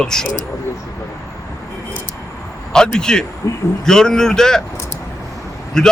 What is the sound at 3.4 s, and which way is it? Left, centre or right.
Speech, left.